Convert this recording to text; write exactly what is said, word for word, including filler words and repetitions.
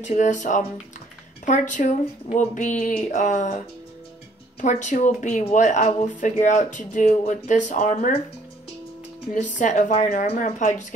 To this, um, part two will be, uh, part two will be what I will figure out to do with this armor, this set of iron armor. I'm probably just